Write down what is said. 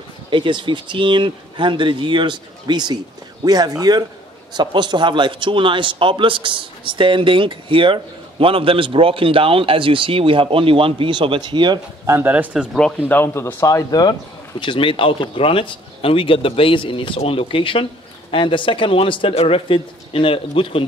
It is 1500 years BC. We have here supposed to have like two nice obelisks standing here. One of them is broken down. As you see, we have only one piece of it here, and the rest is broken down to the side there, which is made out of granite. And we get the base in its own location. And the second one is still erected in a good condition.